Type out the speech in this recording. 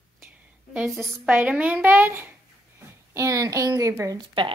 There's a Spider-Man bed and an Angry Birds bed.